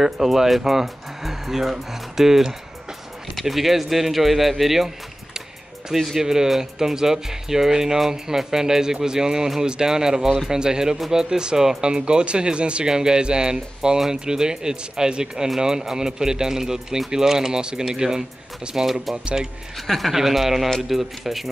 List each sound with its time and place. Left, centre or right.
0.0 s speech: centre
6.1 s speech: centre; by 12.8 s right
12.8 s speech: right
13.8 s speech: centre
19.9 s speech: centre
20.2 s speech: centre